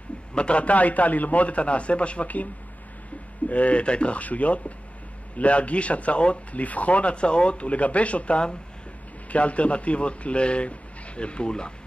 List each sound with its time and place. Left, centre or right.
0.3 s speech: left
3.4 s speech: left